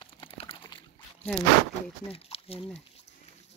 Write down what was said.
Näme na, näme.